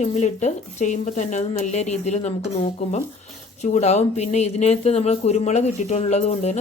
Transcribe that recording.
സിമ്മിലിട്ട് ചെയ്യുമ്പോൾ തന്നെ അത് നല്ല രീതിയിൽ നമുക്ക് നോക്കുമ്പം ചൂടാവും. പിന്നെ ഇതിനകത്ത് നമ്മൾ കുരുമുളക് ഇട്ടിട്ടുള്ളത് കൊണ്ട് തന്നെ.